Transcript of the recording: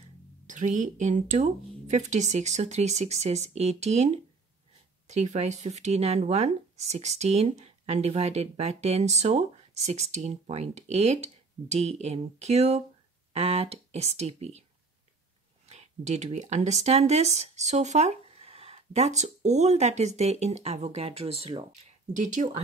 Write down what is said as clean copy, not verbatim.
3 into 56. So 3 6 is 18, 3 5 is 15 and 1, 16, and divided by 10, so 16.8 dm cube at STP. Did we understand this so far? That's all that is there in Avogadro's law. Did you